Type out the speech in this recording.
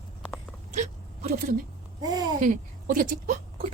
벌이 없어졌네. 어디 갔지? 헉, 거기.